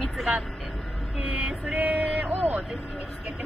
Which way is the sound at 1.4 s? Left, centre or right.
Right.